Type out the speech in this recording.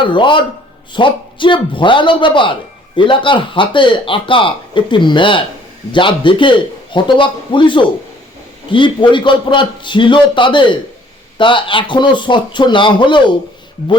Rod. সবচেয়ে ভয়ানক ব্যাপার, এলাকার হাতে আঁকা একটি ম্যাপ, যা দেখে হতবাক পুলিশও। কি পরিকল্পনা ছিল তাদের তা এখনও স্বচ্ছ না হলেও।